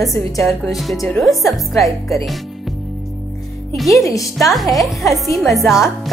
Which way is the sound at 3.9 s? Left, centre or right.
Left.